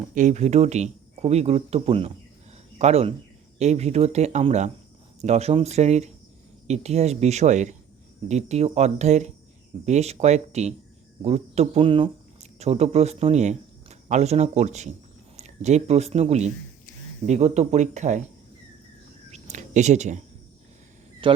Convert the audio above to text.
এই ভিডিওটি খুবই গুরুত্বপূর্ণ, কারণ এই ভিডিওতে আমরা দশম শ্রেণীর ইতিহাস বিষয়ের দ্বিতীয় অধ্যায়ের বেশ কয়েকটি গুরুত্বপূর্ণ ছোট প্রশ্ন নিয়ে আলোচনা করছি, যেই প্রশ্নগুলি বিগত পরীক্ষায় এসেছে।